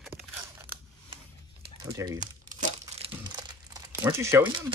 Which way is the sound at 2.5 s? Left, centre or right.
Centre.